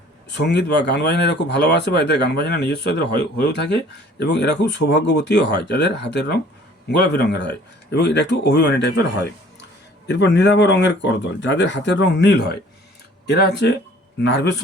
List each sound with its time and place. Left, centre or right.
0.3 s speech: left